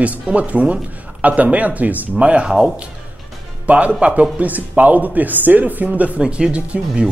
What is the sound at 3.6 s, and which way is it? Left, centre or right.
A man's voice, right.